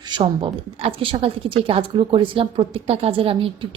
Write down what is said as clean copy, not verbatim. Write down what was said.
সম্ভব। আজকে সকাল থেকে যে কাজগুলো করেছিলাম প্রত্যেকটা কাজের আমি একটু